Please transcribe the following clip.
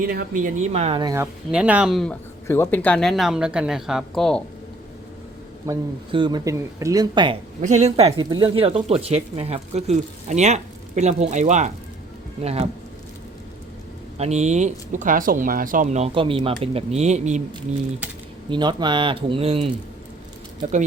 นี่นะครับมีอันนี้มานะครับ แนะนำถือว่าเป็นการแนะนำแล้วกันนะครับ ก็ มันคือมันเป็นเรื่องแปลก ไม่ใช่เรื่องแปลกสิเป็นเรื่องที่เราต้องตรวจเช็คนะครับ ก็คืออันเนี้ยเป็นลำโพงไอว่า นะครับ อันนี้ลูกค้าส่งมาซ่อมเนาะก็มีมาเป็นแบบนี้มีน็อตมาถุงหนึ่ง แล้วก็มี